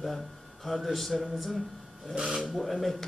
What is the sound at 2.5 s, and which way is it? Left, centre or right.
Speech, centre.